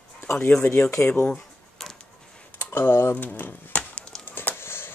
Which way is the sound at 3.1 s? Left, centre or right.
Left.